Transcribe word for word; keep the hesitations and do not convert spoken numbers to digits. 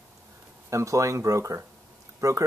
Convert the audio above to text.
Employing broker. Broker.